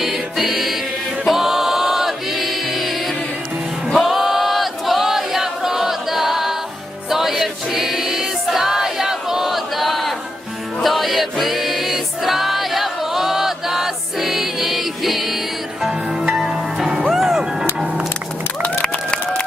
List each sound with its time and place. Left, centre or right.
0.0 s music: centre
1.2 s choir: centre
7.1 s music: centre
16.7 s music: centre
18.6 s a sound: left